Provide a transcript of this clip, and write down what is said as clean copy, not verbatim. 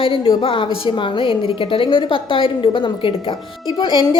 രൂപ ആവശ്യമാണ് എന്നിരിക്കട്ടെ, അല്ലെങ്കിൽ ഒരു 10,000 രൂപ നമുക്ക് എടുക്കാം. ഇപ്പോൾ എന്റെ